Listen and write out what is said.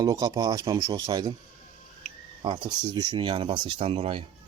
O kapağı açmamış olsaydım. Artık siz düşünün yani basınçtan dolayı.